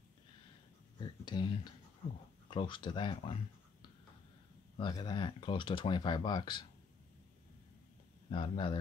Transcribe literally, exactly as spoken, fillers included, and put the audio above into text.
thirteen. Ooh, close to that one. Look at that. Close to twenty-five bucks. Not another.